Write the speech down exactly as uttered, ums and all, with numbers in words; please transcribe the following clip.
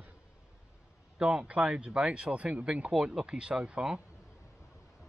Dark clouds about, so I think we've been quite lucky so far.